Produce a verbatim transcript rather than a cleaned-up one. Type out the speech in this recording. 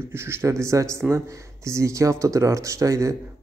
Düşüşler dizi açısından. Dizi iki haftadır artıştaydı.